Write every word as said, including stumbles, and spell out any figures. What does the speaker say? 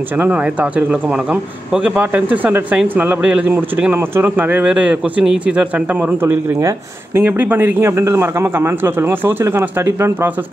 Channel அனைத்து ஆசிரியர்களுக்கும் வணக்கம். ஓகேப்பா, tenth standard science நல்லபடியாக எழுதி முடிச்சிட்டீங்க. நம்ம ஸ்டூடெண்ட்ஸ் நிறைய பேர் question easy sir, centum வரும்னு சொல்லியிருக்கிறீங்க. நீங்கள் எப்படி பண்ணியிருக்கீங்க அப்படின்றது மறக்காம கமெண்ட்ஸில் சொல்லுங்கள். சோசியலுக்கான study plan process.